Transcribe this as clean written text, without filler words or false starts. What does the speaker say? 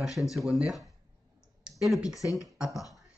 La chaîne secondaire et le pic 5 à part.